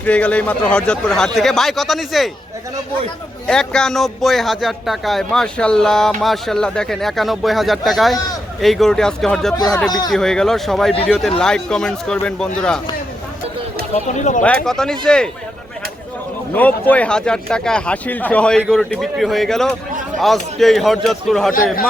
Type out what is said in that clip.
হয়ে গেল এই মাত্র হযরতপুর হাট থেকে। ভাই কত নিছে? 91,000 টাকায়। মাশাল্লাহ মাশাল্লাহ, দেখেন 91,000 টাকায় এই গরুটি আজকে হযরতপুর হাটে বিক্রি হয়ে গেল। সবাই ভিডিওতে লাইক কমেন্টস করবেন বন্ধুরা। ভাই কত নিছে? 90,000 টাকায় হাসিল সহ এই গরুটি বিক্রি হয়ে গেল আজকে এই হযরতপুর হাটে।